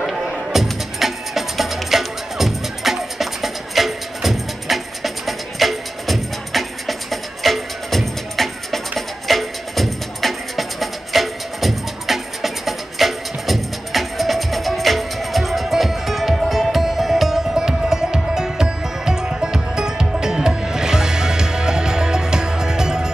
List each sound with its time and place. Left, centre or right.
0.0 s music: centre
17.6 s music: centre